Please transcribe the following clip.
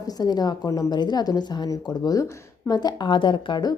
ಆಫೀಸಲ್ಲಿರೋ account number ಇದ್ದರೆ ಅದನ್ನು ಸಹ ನೀವು ಕೊಡ್ಬೋದು. ಮತ್ತು ಆಧಾರ್ ಕಾರ್ಡು.